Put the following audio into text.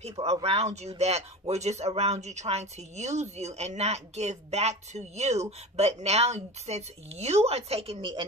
People around you that were just around you trying to use you and not give back to you. But now, since you are taking the